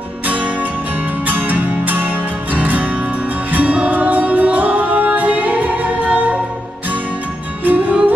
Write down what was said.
Come morning light, you.